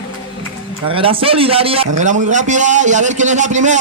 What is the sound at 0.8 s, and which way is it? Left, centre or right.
A man's voice, centre.